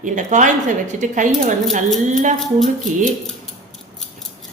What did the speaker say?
இந்த காயின்ஸை வச்சுட்டு கையை வந்து நல்லா குலுக்கி.